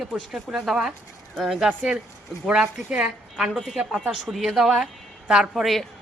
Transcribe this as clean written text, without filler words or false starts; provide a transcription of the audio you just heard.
পরিষ্কার করে দেওয়া, গাছের গোড়া থেকে কাণ্ড থেকে পাতা সরিয়ে দেওয়া, তারপরে।